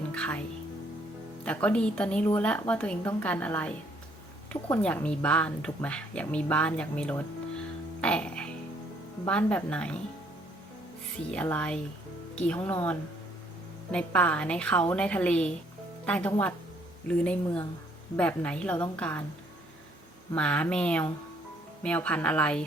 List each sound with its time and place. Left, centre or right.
0.1 s music: centre
1.5 s a woman's voice: centre
8.0 s music: centre
9.2 s a woman's voice: centre
11.3 s a woman's voice: centre
20.3 s a woman's voice: centre